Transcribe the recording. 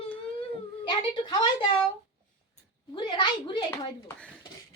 এখন একটু খাওয়াই দাও, ঘুরিয়ে রাই ঘুরিয়ে খাওয়াই দিব।